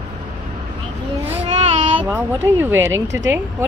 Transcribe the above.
Wow, what are you wearing today? What